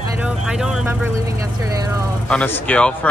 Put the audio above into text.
I don't remember leaving yesterday at all. On a scale from